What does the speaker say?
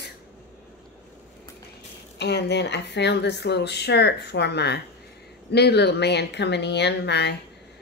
And then I found this little shirt for my new little man coming in, my